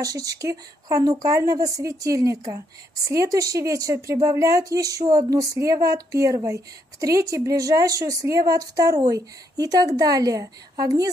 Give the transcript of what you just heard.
Чашечки ханукального светильника. В следующий вечер прибавляют еще одну слева от первой, в третий ближайшую слева от второй и так далее. Огни.